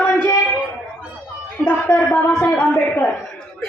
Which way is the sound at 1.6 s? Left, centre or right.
Left.